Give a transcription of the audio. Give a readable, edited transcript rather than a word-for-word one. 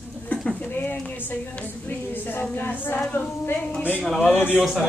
Crea en el Señor Jesucristo y será salvo usted. Amén, alabado Dios.